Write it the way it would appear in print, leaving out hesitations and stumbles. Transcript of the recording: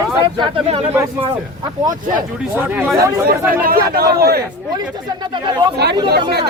સાહેબ, આ તમે આને લોક મારો. આ કોર્ટ છે, પોલીસ સ્ટેશન નથી આ તમારું. પોલીસ સ્ટેશનના તમે લોક મારી દો તમે.